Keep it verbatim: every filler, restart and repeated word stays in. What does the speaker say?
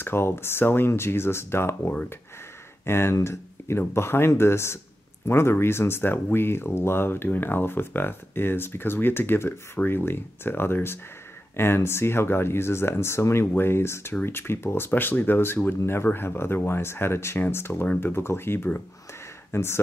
Called selling jesus dot org. And, you know, behind this, one of the reasons that we love doing Aleph with Beth is because we get to give it freely to others and see how God uses that in so many ways to reach people, especially those who would never have otherwise had a chance to learn biblical Hebrew. And so